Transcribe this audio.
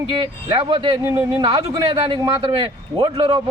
లేకపోతే నిన్ను ఆదుకునే దానికి మాత్రమే ఓట్ల రూపంలో.